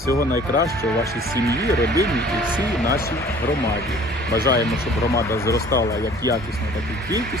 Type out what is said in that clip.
Всього найкращого вашій сім'ї, родині і всій нашій громаді. Бажаємо, щоб громада зростала як якісно, так і кількісно.